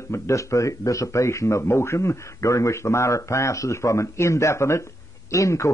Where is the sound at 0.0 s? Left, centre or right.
Left.